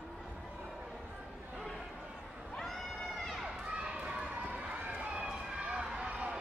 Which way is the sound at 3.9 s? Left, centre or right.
Right.